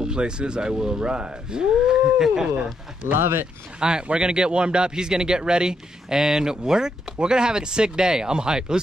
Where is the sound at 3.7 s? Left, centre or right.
Right.